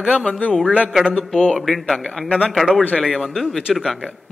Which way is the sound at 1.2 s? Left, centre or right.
Centre.